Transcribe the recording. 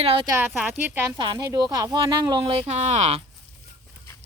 เราจะสาธิตการสานให้ดูค่ะ พ่อนั่งลงเลยค่ะ